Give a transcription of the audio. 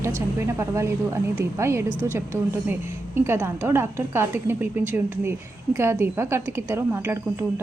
చనిపోయినా పర్వాలేదు అని దీప ఏడుస్తూ చెప్తూ ఉంటుంది. ఇంకా దాంతో డాక్టర్ కార్తిక్ని పిలిపించి ఉంటుంది. ఇంకా దీప కార్తిక్ ఇద్దరు మాట్లాడుకుంటూ ఉంటారు.